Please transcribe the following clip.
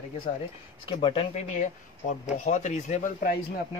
के सारे इसके बटन पे भी है और बहुत रीजनेबल प्राइस में अपने।